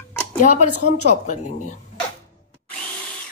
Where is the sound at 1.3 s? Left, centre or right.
Left.